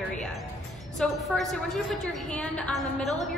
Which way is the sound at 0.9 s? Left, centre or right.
Centre.